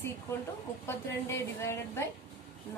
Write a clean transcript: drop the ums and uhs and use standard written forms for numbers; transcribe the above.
Equal to 32 divided by.